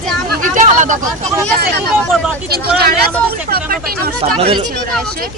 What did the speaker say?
এটা আলাদা কথা। কিন্তু যারা স্কুল প্রপার্টি নষ্ট আপনাদের করেছে ওরা এসে।